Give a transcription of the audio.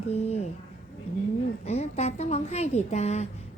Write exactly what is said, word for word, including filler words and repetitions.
ดี อืมเออตาต้องร้องไห้ดิตา